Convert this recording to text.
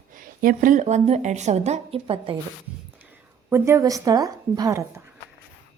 April 1, 2025. ಉದ್ಯೋಗ ಸ್ಥಳ ಭಾರತ.